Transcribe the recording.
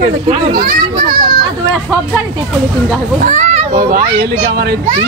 সব গাড়িতে পলিথিন রাখে। ভাই এলিকে আমার।